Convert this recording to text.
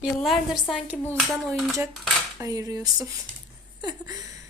Yıllardır sanki buzdan oyuncak ayırıyorsun.